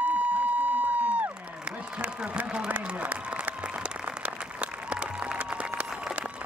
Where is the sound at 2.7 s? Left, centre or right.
Right.